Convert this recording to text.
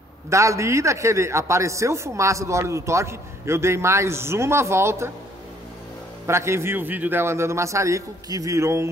Dali daquele apareceu fumaça do óleo do torque, eu dei mais uma volta. Para quem viu o vídeo dela andando maçarico, que virou um